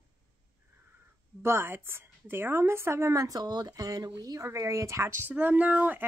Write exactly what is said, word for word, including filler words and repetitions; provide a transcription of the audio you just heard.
But they are almost seven months old and we are very attached to them now.